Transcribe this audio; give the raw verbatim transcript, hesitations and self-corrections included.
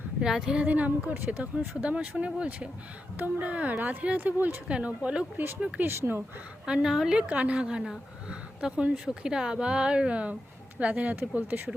রাধে রাধে নাম করছে। তখন সুদামা শুনে বলছে, তোমরা রাধে রাধে বলছো কেন? বলো কৃষ্ণ কৃষ্ণ, আর না হলে কানহা কানহা। তখন সখীরা আবার রাধে রাধে বলতে শুরু।